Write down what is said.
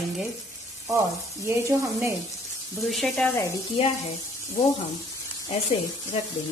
और ये जो हमने ब्रुशेटा रेडी किया है वो हम ऐसे रख देंगे।